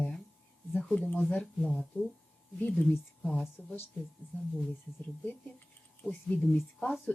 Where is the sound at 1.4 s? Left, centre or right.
Centre.